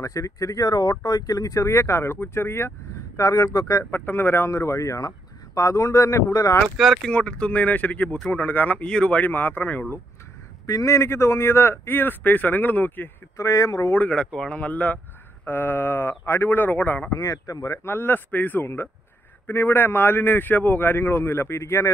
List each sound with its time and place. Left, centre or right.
0.0 s speech: left
3.2 s speech: left
3.9 s speech: left
7.2 s speech: centre
10.7 s speech: left
13.4 s speech: left
13.9 s speech: centre
17.1 s speech: left
17.8 s speech: left